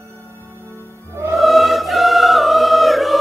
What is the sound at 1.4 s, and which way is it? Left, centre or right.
Choir, centre.